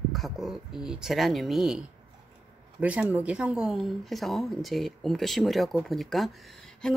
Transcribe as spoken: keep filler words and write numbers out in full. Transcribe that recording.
가구 이 제라늄이 물삽목이 성공해서 이제 옮겨 심으려고 보니까.